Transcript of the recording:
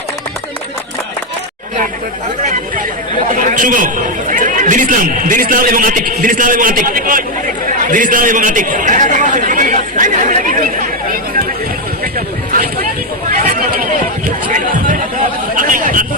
শুভ, দিন ইসলাম, দিন ইসলাম এবং আতিক, দিন ইসলাম এবং আতিক, দিন ইসলাম এবং আতিক।